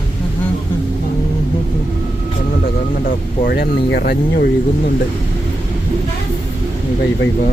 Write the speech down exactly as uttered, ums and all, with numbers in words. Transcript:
കാണുന്നുണ്ടോ, കാണുന്നുണ്ടോ? പുഴ നിറഞ്ഞൊഴുകുന്നുണ്ട്. ഇവ ഇവ ഇവ.